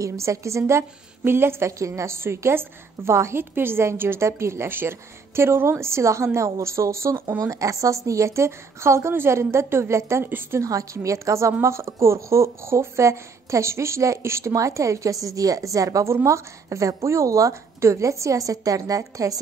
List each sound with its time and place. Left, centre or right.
0.0 s a woman's voice: right
10.6 s a woman's voice: right